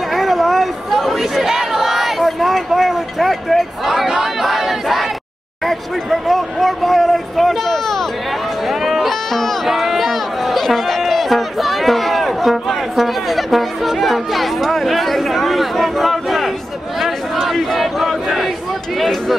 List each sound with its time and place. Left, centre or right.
0.1 s crowd: centre
4.2 s battle cry: centre
5.7 s a sound: centre
9.7 s run: centre
17.0 s crowd: centre
18.9 s a sound: centre